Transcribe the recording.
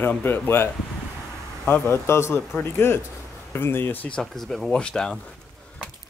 I'm a bit wet. However, it does look pretty good. Giving the SeaSuckers a bit of a wash down.